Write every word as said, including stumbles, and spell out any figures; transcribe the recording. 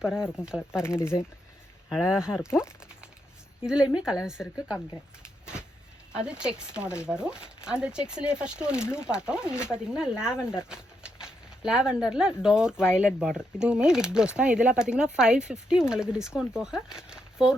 சூப்பராக இருக்கும் கலர் பாருங்கள், டிசைன் அழகாக இருக்கும். இதுலேயுமே கலர்ஸ் இருக்குது, காமிக்கிறேன். அது செக்ஸ் மாடல் வரும். அந்த செக்ஸ்லேயே first one blue பார்த்தோம். இது பார்த்தீங்கன்னா லாவெண்டர். லாவெண்டரில் dark violet border. இதுவுமே வித் ப்ளவுஸ் தான். இதில் பார்த்தீங்கன்னா ஃபைவ் ஃபிஃப்டி உங்களுக்கு டிஸ்கவுண்ட் போக ஃபோர்.